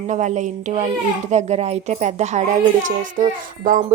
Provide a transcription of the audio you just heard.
వాళ్ళ ఇంటి దగ్గర అయితే పెద్ద హడావిడి చేస్తూ బాంబు.